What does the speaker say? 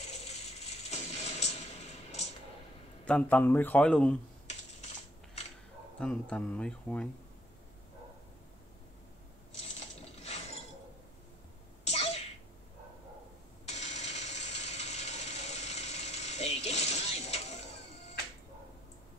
Tan tành mới khói luôn. Tan tành mới khói.